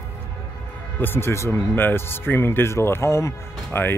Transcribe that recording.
Listen to some streaming digital at home. I